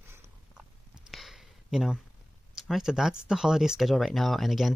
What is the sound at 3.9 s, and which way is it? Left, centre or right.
Speech, centre.